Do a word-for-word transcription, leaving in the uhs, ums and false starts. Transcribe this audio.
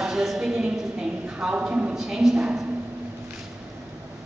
Just beginning to think, how can we change that?